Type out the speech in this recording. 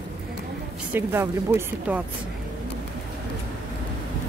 Всегда, в любой ситуации.